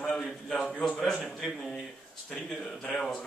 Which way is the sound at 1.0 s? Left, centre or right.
Centre.